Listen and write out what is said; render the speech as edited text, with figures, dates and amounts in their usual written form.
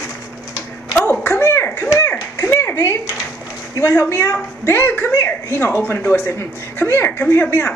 Oh, come here, come here, come here, babe. You want to help me out? Babe, come here. He gonna open the door and say, come here, come here, help me out.